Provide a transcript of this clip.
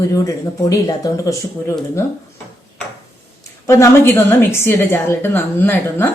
കുരുകൂടി ഇടുന്നു. പൊടിയില്ലാത്തതുകൊണ്ട് കുറച്ച് കുരു ഇടുന്നു. അപ്പൊ നമുക്കിതൊന്ന് മിക്സിയുടെ ജാറിലിട്ട് നന്നായിട്ടൊന്ന്